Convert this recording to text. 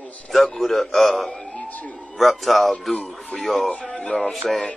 Duck with a reptile do for y'all, you know what I'm saying?